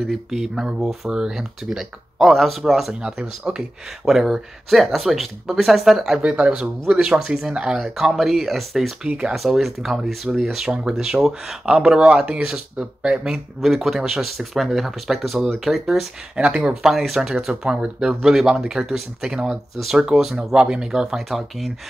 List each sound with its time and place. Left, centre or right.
0.0 s speech: centre
1.1 s speech: centre
2.1 s speech: centre
2.9 s speech: centre
6.2 s speech: right; by 8.9 s centre
9.0 s speech: centre
9.3 s speech: centre
13.6 s speech: centre
16.3 s speech: centre
16.8 s speech: centre
17.6 s speech: centre
18.2 s speech: centre